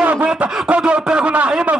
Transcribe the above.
Aguenta quando eu pego na rima.